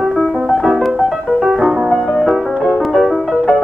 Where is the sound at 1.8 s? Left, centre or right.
Centre.